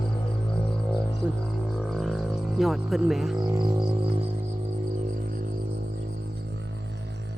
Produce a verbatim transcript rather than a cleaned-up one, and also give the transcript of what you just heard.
พุ่น ยอดเพิ่นแหม